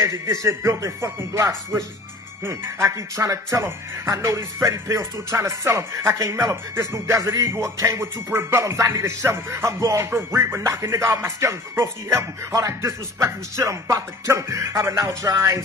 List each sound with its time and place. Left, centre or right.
0.0 s speech: right